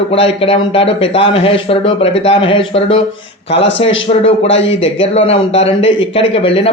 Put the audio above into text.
కూడా ఇక్కడే ఉంటాడు. పితామహేశ్వరుడు, ప్రపితామహేశ్వరుడు, కలశేశ్వరుడు కూడా ఈ దగ్గరలోనే ఉంటారండి. ఇక్కడికి వెళ్ళిన